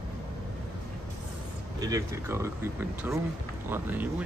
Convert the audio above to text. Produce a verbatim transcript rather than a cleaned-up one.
Electrical Equipment Room. Ладно, не будем.